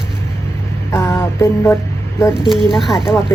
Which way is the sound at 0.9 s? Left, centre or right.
Centre.